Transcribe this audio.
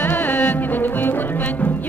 ندوي.